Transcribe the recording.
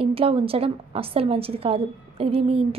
ఇంట్లో ఉంచడం అస్సలు మంచిది కాదు. ఇవి మీ ఇంట్లో.